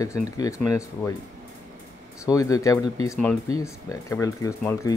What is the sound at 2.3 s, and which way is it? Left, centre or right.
Speech, centre.